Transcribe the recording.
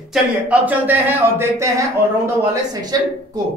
चलिए अब चलते हैं और देखते हैं ऑलराउंडर वाले सेक्शन को।